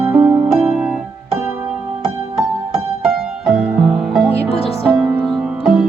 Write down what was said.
예뻐졌어.